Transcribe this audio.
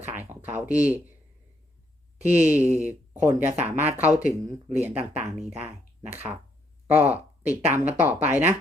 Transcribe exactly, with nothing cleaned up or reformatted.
ข่ายของเขาที่ ที่คนจะสามารถเข้าถึงเหรียญต่างๆนี้ได้นะครับ ก็ติดตามกันต่อไปนะ